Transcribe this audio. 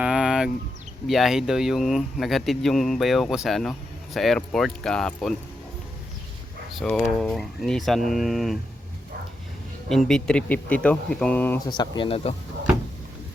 Nagbiyahe daw yung naghatid yung bayaw ko sa ano, sa airport kahapon. So Nissan NV350 to, itong sasakyan na to.